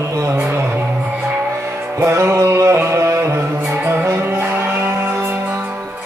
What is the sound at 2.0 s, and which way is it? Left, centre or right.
Music, right.